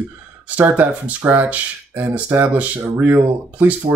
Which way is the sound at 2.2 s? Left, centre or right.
Right.